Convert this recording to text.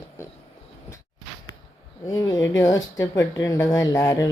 ഈ വീഡിയോ ഇഷ്ടപ്പെട്ടിട്ടുണ്ടെങ്കിൽ എല്ലാവരും.